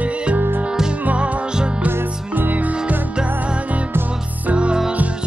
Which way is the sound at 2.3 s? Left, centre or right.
Right.